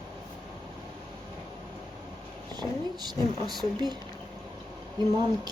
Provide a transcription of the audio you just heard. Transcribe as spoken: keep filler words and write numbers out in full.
Пшеничним, а собі і мамки.